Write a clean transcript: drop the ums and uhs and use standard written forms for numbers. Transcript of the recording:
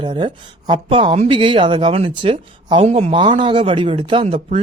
அப்ப அம்பிகை அதை கவனிச்சு அவங்க மானாக வடிவெடுத்து அந்த.